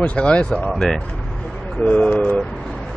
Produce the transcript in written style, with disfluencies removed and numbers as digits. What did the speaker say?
세관에서 네. 그.